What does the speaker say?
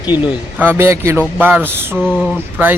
Kilo. હા, 2 kilo 1200 price.